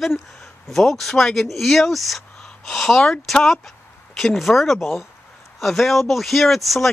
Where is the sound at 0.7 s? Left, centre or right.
Centre.